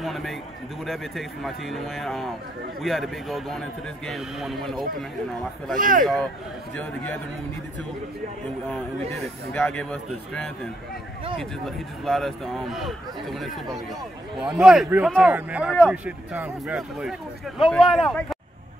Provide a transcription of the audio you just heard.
Want to do whatever it takes for my team to win. We had a big goal going into this game. We want to win the opener, and I feel like we all gelled together when we needed to, and we did it. And God gave us the strength, and He just allowed us to win this football game. Well, I know you're real tired, man. I appreciate the time. Congratulations. No wide out.